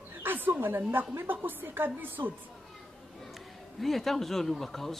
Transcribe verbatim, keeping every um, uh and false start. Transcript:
Azonga na ndako, me bakoseka biso ti. Lia, ntango ozolobaka.